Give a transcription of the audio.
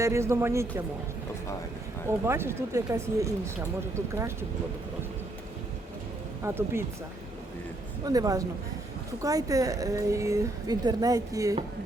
Різноманіття може. То файне, файне. О, бачиш, тут якась є інша. Може, тут краще було б просто. А, то піца. Ну, неважно. Шукайте в інтернеті.